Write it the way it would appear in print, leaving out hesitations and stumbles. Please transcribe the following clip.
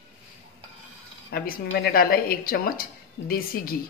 अब इसमें मैंने डाला है 1 चम्मच देसी घी।